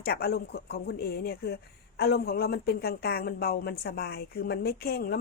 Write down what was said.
จับอารมณ์ของคุณเอเนี่ยคือ อารมณ์ของเรามันเป็นกลางๆ มันเบามันสบาย คือมันไม่เคร่งแล้ว